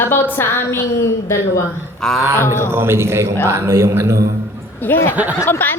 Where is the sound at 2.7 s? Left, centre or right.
Right.